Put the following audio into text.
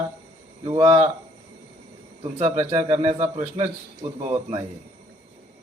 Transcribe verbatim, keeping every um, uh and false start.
किंवा तुमचा प्रचार करण्याचा प्रश्नच उद्भवत नाही.